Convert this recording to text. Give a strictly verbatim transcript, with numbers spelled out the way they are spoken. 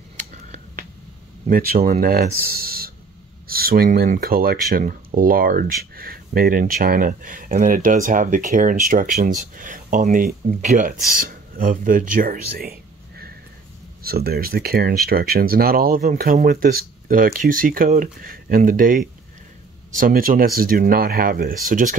Mitchell and Ness Swingman Collection Large, made in China. And then it does have the care instructions on the guts of the jersey. So there's the care instructions. Not all of them come with this, uh, Q C code and the date. Some Mitchell Nesses do not have this. So just